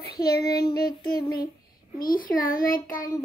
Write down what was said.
Aflevering de mi.